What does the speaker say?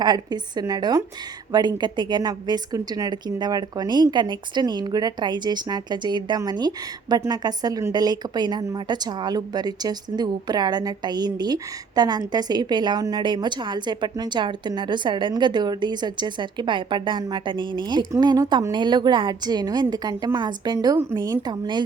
ఆడిపిస్తున్నాడు. వాడు ఇంకా తెగ నవ్వేసుకుంటున్నాడు కింద పడుకొని. ఇంకా నెక్స్ట్ నేను కూడా ట్రై చేసిన అట్లా చేద్దామని, బట్ నాకు అస్సలు ఉండలేకపోయినా అనమాట. చాలా ఉబ్బరిచ్చేస్తుంది, ఊపిరి ఆడనట్టు అయ్యింది. తను అంతసేపు ఎలా ఉన్నాడేమో, చాలాసేపటి నుంచి ఆడుతున్నారు. సడన్గా డోర్ తీసి వచ్చేసరికి భయపడ్డా అనమాట నేనే. పిక్ నేను తమ్నేల్లో కూడా యాడ్ చేయను, ఎందుకంటే మా husband main thumbnail.